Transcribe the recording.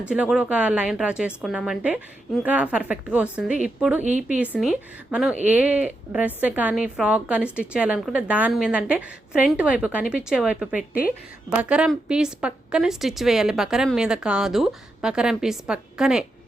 మధ్యలో కూడా ఒక లైన్ డ్రా చేసుకున్నామంటే ఇంకా పర్ఫెక్ట్గా వస్తుంది. ఇప్పుడు ఈ పీస్ని మనం ఏ డ్రెస్ కానీ ఫ్రాక్ కానీ స్టిచ్ చేయాలనుకుంటే దాని మీద అంటే ఫ్రంట్ వైపు కనిపించే వైపు పెట్టి బకరం పీస్ పక్కనే స్టిచ్ వేయాలి. బకరం మీద కాదు, బకరం పీస్ పక్కనే.